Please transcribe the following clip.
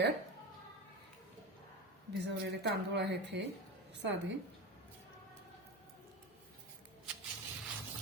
भिजवलेले तांदूळ आहेत हे साधे.